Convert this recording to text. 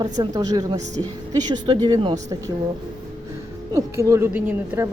Процентів жирності. 1190 кіло. Ну, кіло людині не треба.